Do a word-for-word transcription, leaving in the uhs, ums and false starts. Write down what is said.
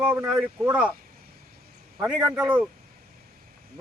బాబు నాయుడు కూడా పని గంటలు.